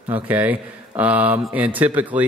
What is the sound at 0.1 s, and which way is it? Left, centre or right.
Speech, centre.